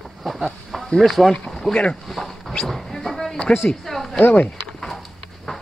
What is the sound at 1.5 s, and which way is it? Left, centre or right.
Boat, centre.